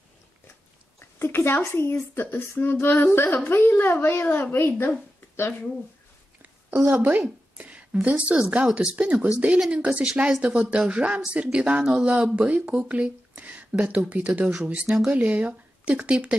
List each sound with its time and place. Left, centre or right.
0.9 s a sound: left
1.7 s a woman's voice: left
6.9 s speech: right